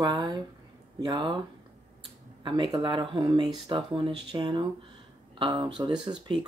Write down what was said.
Y'all, I make a lot of homemade stuff on this channel. So this is